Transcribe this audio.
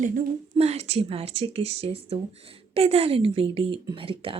మార్చి మార్చి kiss చేస్తూ పెదాలను వీడి మరి.